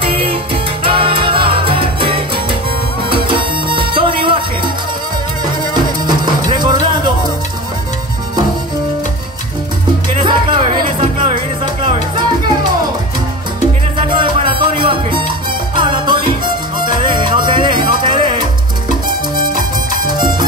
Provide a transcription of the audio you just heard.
Ti, nada de ti. Tony Vázquez, recordando. Viene esa clave, viene esa clave, viene esa clave. ¡Sácalo! Viene esa clave para Tony Vázquez. Habla, Tony. No te dejes, no te dejes, no te dejes.